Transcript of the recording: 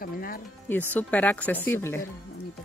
Caminar. Y súper accesible. Súper bonito.